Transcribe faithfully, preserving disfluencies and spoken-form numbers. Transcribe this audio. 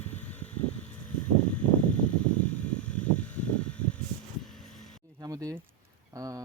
ह्यामध्ये.